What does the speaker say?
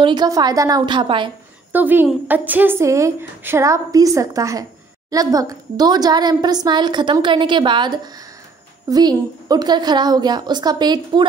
का फ़ायदा ना उठा पाए। तो विंग अच्छे से शराब पी सकता है। लगभग 2 jar emperor smile ख़त्म करने के बाद विंग उठकर खड़ा हो गया। उसका पेट पूरा।